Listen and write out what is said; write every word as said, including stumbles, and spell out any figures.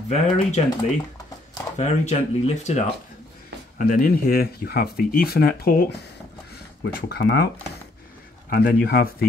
Very gently, very gently lift it up. And then in here you have the Ethernet port, which will come out. And then you have the